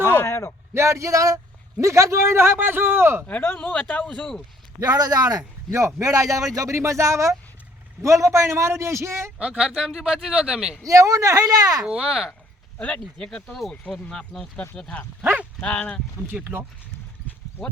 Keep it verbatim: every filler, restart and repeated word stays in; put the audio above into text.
હા, હેડો. લે હટજે તાણે. ની ઘર જોઈ ન હોય પાછું. હેડો, હું બતાવું છું. લે હડો જાણે. લ્યો, મેળ આઈ જાય વળી જબરી મજા આવે. ઢોલ પૈણવાનું દેશી. હવે ખર્ચામાંથી બચી જો તમે. એવું નહીં લે. ઓવે. એટલે ડીજે કરતો તો ઓછો માપનો જ ખર્ચો થા. હે? તાણ. આમ ચેટલો?